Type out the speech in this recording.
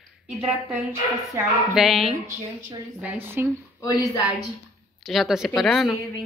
Hidratante facial, Vem. Anti-oleosidade. Vem sim. Oleosidade. Você já tá separando?